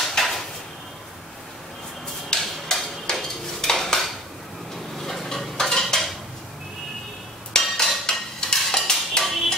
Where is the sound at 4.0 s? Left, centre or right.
Centre.